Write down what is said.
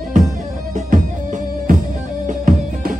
(no speech)